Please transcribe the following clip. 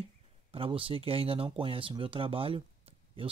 Para você que ainda não conhece o meu trabalho, eu